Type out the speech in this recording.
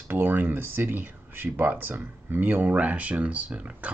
Exploring the city, she bought some meal rations and a